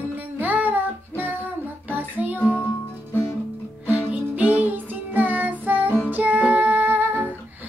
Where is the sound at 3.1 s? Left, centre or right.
Left.